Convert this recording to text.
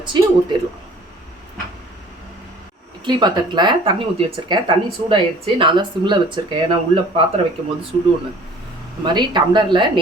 வச்சு ஊற்றிடலாம். இட்லி பாத்திரத்தில் தண்ணி ஊற்றி வச்சுருக்கேன். தண்ணி சூடாயிருச்சு. நான் தான் சிம்மில் வச்சுருக்கேன், ஏன்னா உள்ளே பாத்திரம் வைக்கும் போது சுடுன்னு. இந்த மாதிரி டம்ளரில்.